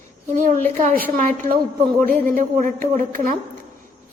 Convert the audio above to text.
ഇനി ഉള്ളിക്ക് ആവശ്യമായിട്ടുള്ള ഉപ്പും കൂടി ഇതിന്റെ കൂടെ ഇട്ട് കൊടുക്കണം.